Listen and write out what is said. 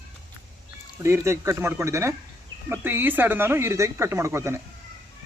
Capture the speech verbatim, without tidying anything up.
ನೋಡಿ, ಈ ರೀತಿಯಾಗಿ ಕಟ್ ಮಾಡ್ಕೊಂಡಿದ್ದೇನೆ. ಮತ್ತು ಈ ಸೈಡ್ ನಾನು ಈ ರೀತಿಯಾಗಿ ಕಟ್ ಮಾಡ್ಕೊಳ್ತೇನೆ.